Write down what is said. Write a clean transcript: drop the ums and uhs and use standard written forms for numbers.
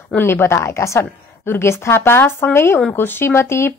उनले बताएका छन्। दुर्गेश थापा सँगै उनको श्रीमती।